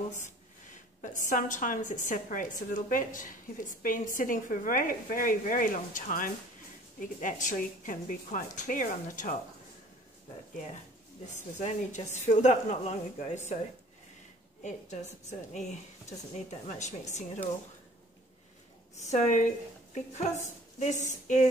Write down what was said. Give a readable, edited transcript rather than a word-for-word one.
But sometimes it separates a little bit. If it's been sitting for a very, very, very long time, it actually can be quite clear on the top. But yeah, this was only just filled up not long ago, so it certainly doesn't need that much mixing at all. So because this is